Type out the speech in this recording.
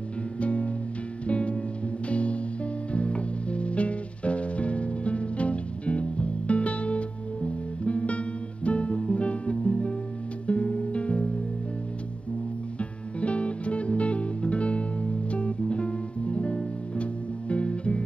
(no speech)